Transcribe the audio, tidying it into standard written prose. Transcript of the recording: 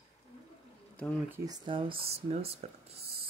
Então, aqui estão os meus pratos.